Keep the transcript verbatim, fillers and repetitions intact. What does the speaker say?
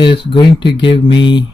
Is going to give me.